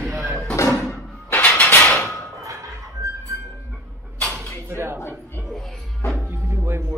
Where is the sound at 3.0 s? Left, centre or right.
Right.